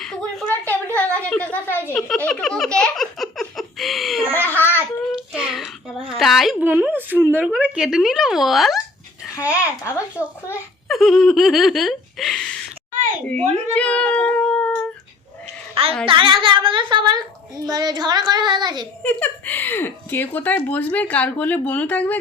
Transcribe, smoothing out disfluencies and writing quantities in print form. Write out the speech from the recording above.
টুকুন পুরো টেবিল হয়ে গেছে কেকের সাইজে, এইটুকু কেক। আবার হাত, হ্যাঁ, আবার হাত। তাই বনু সুন্দর করে কেটে নিল বল। হ্যাঁ, আবার চোখ খুলে। এই, এই যে। আর তার আগে আমাদের সবার মানে ঝগড়া করা হয়ে গেছে। কে কোথায় বসবে, কার কোলে বনু থাকবে।